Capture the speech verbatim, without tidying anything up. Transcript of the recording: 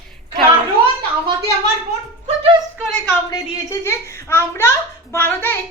কারণ আমাকে আমার বোন কুটুস করে কামড়ে দিয়েছে যে আমরা বারোটা।